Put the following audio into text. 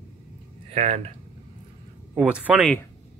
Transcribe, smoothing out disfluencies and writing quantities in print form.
And what was funny